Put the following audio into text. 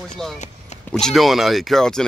What you doing out here, Carrollton?